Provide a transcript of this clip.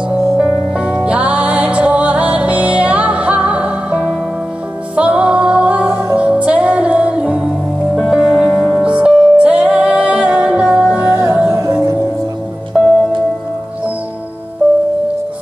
Jeg tror, at vi er her for at tænde lys, tænde lys.